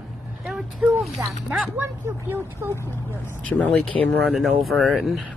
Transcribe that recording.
There were two of them. Not one pew pew, two pew pews. Gemelli came running over and